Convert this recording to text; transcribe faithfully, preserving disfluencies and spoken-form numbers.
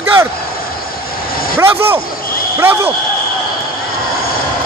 Garde. Bravo, bravo.